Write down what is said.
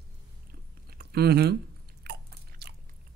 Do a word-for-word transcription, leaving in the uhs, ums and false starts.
Mm-hmm.